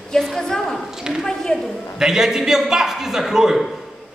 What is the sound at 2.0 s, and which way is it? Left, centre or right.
A man's voice, centre.